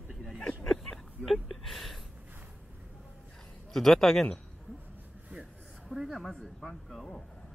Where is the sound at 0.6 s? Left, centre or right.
Centre.